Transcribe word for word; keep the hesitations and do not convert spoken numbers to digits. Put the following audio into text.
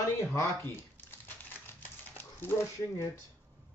Hockey. Crushing it.